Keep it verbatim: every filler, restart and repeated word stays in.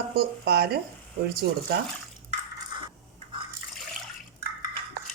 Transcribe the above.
Cup പാല് ഒഴിച്ചു കൊടുക്കാം.